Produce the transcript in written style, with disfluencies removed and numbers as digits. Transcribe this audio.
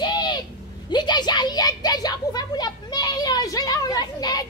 Li deja lèd deja pou fè pou l ap melanje a yon lòt nèg.